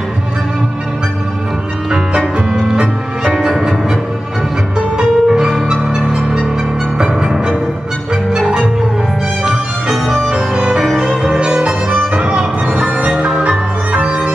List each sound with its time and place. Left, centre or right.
1.9 s music: centre
11.3 s music: right